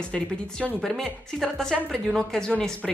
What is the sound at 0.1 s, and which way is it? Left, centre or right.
Speech, centre.